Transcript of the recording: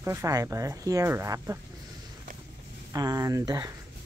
Microfiber hair wrap, and